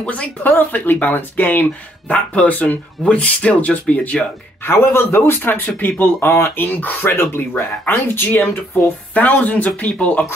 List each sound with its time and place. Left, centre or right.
0.0 s speech: centre
4.6 s speech: left
6.2 s speech: left
9.1 s speech: left